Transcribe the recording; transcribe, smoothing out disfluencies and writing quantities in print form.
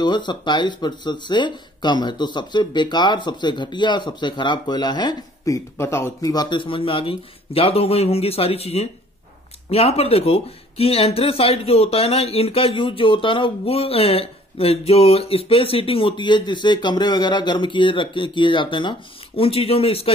जो है 27% से कम है। तो सबसे बेकार, सबसे घटिया, सबसे खराब कोयला है पीट। बताओ, इतनी बातें समझ में आ गई, याद हो गई होंगी सारी चीजें। यहां पर देखो कि एंथ्रेसाइट जो होता है ना, इनका यूज जो होता है ना वो जो स्पेस हीटिंग होती है, जिससे कमरे वगैरह गर्म किए जाते हैं ना, उन चीजों में इसका